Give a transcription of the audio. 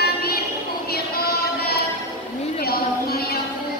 منه خطابا. يوم.